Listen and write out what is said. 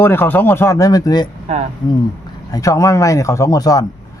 นี่เขาสองงวดซ้อนได้ไหมตุ้ย ค่ะ ให้ช่องมาใหม่ๆนี่เขาสองงวดซ้อน